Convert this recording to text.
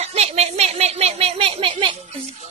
Me, me, me, me, me, me, me, me, me.